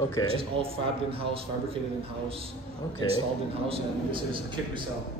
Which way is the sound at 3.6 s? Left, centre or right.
Centre.